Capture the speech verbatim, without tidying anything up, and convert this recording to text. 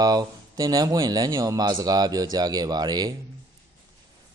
င်းသင်တန်းဖွင့်လမ်းညွှန်အမှာစကားပြောကြားခဲ့ပါတယ်။